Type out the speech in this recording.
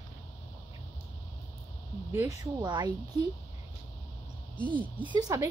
Deixa o like. E se eu saber.